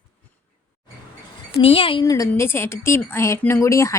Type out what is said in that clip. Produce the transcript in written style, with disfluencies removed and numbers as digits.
നീ അറിയുന്നുണ്ടോ നിന്റെ ചേട്ടത്തിയും ഏട്ടനും കൂടി?